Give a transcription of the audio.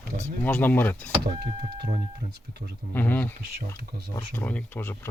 Так. Можна миритися. Так, і парктронік, в принципі, теж там Мгм. запищав, показав, що Парктронік теж.